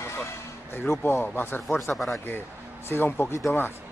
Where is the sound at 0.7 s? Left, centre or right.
Left.